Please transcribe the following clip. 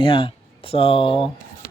Ha. So,